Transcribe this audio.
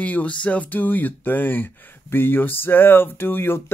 Be yourself, do your thing. Be yourself, do your thing.